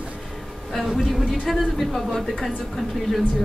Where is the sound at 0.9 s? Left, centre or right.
Centre.